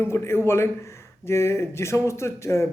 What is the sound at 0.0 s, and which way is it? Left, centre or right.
Speech, left.